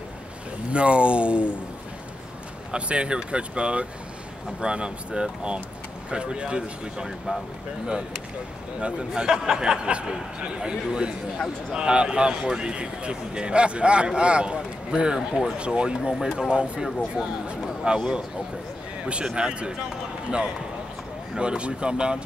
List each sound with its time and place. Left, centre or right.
0.7 s a man's voice: right
2.7 s a man's voice: right
9.1 s a man's voice: centre
19.3 s a man's voice: right
21.4 s a man's voice: right